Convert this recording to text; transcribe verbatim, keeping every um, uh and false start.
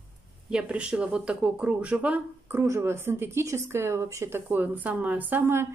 Я пришила вот такое кружево. Кружево синтетическое, вообще такое, ну самое-самое.